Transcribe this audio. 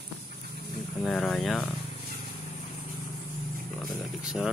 Ini kameranya 2 megapiksel.